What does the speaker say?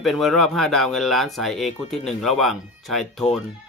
เป็นมวยรอบ 5 ดาวเงินล้านสายเอคู่ที่ 1 ระหว่างชายโทน